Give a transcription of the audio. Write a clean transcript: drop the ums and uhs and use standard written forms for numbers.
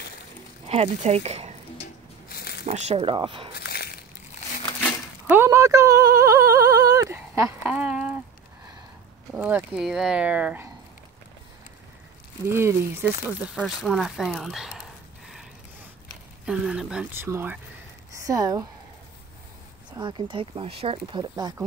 Had to take my shirt off. Oh my God! Looky there. Beauties. This was the first one I found. And then a bunch more. So I can take my shirt and put it back on.